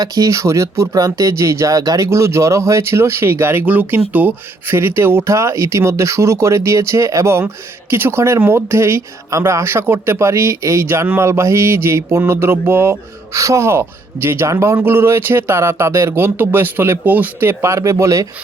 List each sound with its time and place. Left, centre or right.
0.0 s speech: right
17.5 s speech: right